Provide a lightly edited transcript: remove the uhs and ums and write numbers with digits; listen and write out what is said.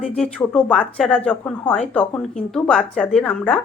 যে ছোট বাচ্চারা যখন হয় তখন কিন্তু বাচ্চাদের আমরা